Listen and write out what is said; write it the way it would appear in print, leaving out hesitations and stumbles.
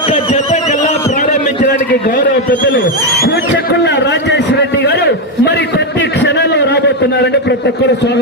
జత కల్లా ప్రారంభించడానికి గౌరవ పెద్దలు కూచకుళ్ల రాజేష్ రెడ్డి గారు మరి కొద్ది క్షణాల్లో రాబోతున్నారని ప్రతి ఒక్కరు.